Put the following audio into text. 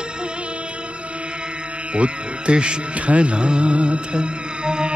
उत्तिष्ठ नाथ।